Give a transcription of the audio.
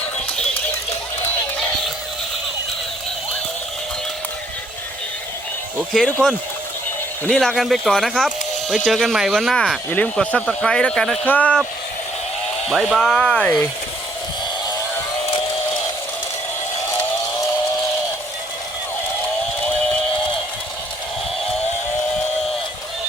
โอเคทุกคน วันนี้ลากันไปก่อนนะครับ ไว้เจอกันใหม่วันหน้า อย่าลืมกด subscribe แล้วกันนะครับ บ๊ายบาย